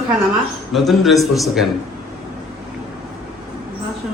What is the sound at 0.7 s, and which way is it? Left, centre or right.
Speech, centre.